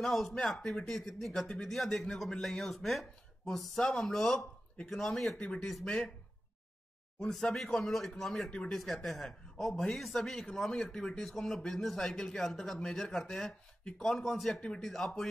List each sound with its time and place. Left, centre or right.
0.0 s speech: centre
7.2 s speech: centre
8.5 s speech: centre
8.7 s speech: centre